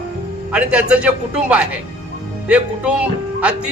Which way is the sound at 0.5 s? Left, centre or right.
Centre.